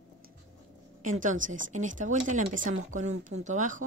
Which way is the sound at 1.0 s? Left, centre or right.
Right.